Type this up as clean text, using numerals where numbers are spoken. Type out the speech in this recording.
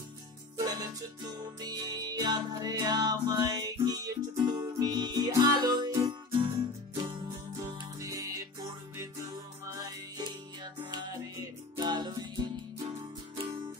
ফেলেছ তুমি আধারে আমায়, গিয়েছ তুমি আলোয়, তবু মনে পড়বে তোমায় এই আধারের কালোয়।